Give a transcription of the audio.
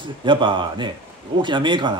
やっぱね、大きなメーカー。